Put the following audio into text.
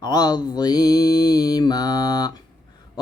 আযীমা।